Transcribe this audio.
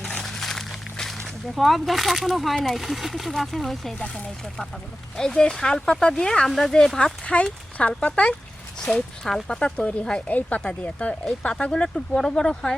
সব গাছে এখনো হয় নাই, কিছু কিছু গাছে হয়েছে। এই দেখেন এই যে পাতাগুলো, এই যে শাল পাতা দিয়ে আমরা যে ভাত খাই শাল পাতায়, সেই শাল পাতা তৈরি হয় এই পাতা দিয়ে। তো এই পাতাগুলো একটু বড় বড় হয়।